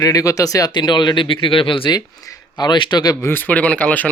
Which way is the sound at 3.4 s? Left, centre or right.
Left.